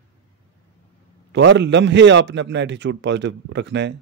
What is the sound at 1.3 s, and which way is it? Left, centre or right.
A man's voice, right.